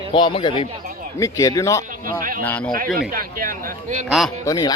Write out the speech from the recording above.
พอมันก็สิมีเกรดอยู่เนาะ หน้าโหนกอยู่นี่ เอาตัวนี้